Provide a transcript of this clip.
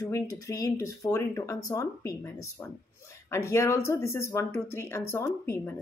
2 into 3 into 4 into and so on p minus 1. And here also this is 1, 2, 3 and so on p minus.